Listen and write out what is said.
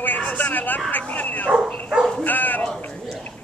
Wait, hold on, I lost my pen now.